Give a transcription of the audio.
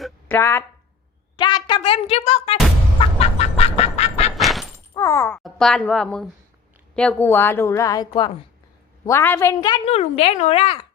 ตราด ตราดกับ M16 กัน ปัก ปัก ปัก อ๋อ ปานว่ามึง เดี๋ยวกูว่าโนราให้ฟัง ว่าให้เป็นกันนู่นลุงแดงโนรา